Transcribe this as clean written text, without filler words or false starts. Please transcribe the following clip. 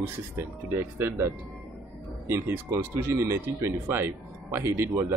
System, to the extent that in his constitution in 1925, what he did was that